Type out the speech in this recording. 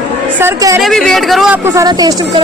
Sir कह रहे भी वेट करो, आपको सारा टेस्ट।